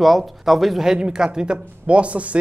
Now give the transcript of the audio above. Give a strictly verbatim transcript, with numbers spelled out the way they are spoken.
Alto, talvez o Redmi K trinta possa ser.